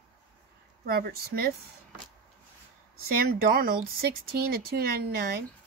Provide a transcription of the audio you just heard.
Robert Smith. Sam Darnold, 16 of 299.